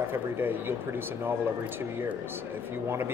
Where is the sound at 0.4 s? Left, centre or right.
Right.